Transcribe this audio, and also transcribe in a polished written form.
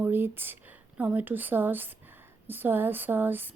মরিচ, tomato sauce, soya sauce.